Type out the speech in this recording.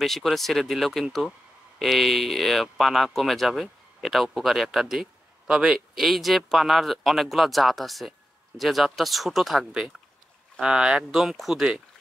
বেশি করে ছেড়ে দিলেও কিন্তু এই পানা কমে যাবে, এটা উপকারী একটা দিক। তবে এই যে পানার অনেকগুলা জাত আছে, যে জাতটা ছোট থাকবে, একদম খুদে।